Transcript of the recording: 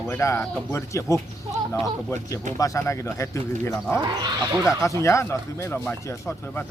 ဝဲဒၣ်ကဘှၢတစဲးဖိ ကဘှၢတစဲးဖိ ဘၣ်ဆၣ်နာ်က့ဒီး ဟဲတုၤဂ့ၤဂ့ၤလီၤနီၤ. အဃိသတးခါဆူညါနီၤ သုမ့ၢ်အဲၣ်ဒိးမၤစၢၤဆီၣ်ထွဲဘၣ်တ